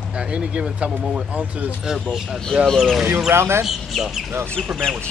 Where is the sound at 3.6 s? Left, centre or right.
Centre.